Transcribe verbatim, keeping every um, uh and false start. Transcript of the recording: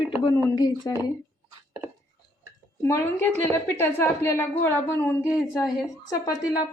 पीठ बनवून घ्यायचं आहे. मळून घेतलेल्या पिठाचा आपल्याला गोळा बनवून घ्यायचा आहे. चपातीला.